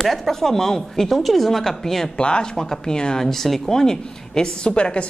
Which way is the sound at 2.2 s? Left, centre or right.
Left.